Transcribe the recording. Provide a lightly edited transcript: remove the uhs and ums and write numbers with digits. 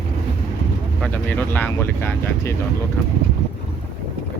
ก็จะมีรถรางบริการจากที่จอดรถครับ